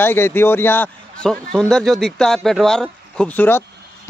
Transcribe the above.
गई थी। और यहाँ सुंदर जो दिखता है पेटरवार खूबसूरत।